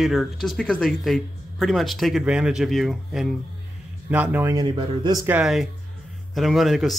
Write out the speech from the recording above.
Just because they pretty much take advantage of you and not knowing any better. This guy that I'm going to go